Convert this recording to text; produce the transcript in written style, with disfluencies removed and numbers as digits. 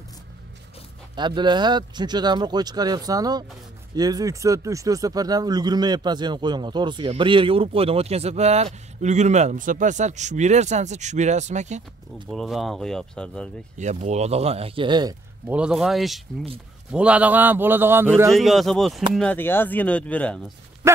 Abdulahat, shunchadan bir qo'y chiqaryapsan-u, o'zi 3 soatda 3-4 safardan ulgurmayapman seni qo'yingga. To'g'risiga bir yerga urib qo'ydim o'tgan safar, ulgurmadim. Bu safar sal tushib berarsan desa tushib berasizmi aka? U bo'ladigan qo'yapti Sardarbek. Ya bo'ladigan aka, ey, bo'ladigan ish, bo'ladigan. Bir joyga olsa bu sunnatiga ozgina o'tib beramiz.